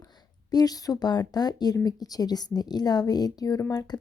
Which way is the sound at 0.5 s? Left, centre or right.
Left.